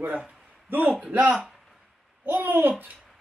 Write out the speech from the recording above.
Voilà. Donc là, on monte.